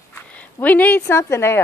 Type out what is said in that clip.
We need something else.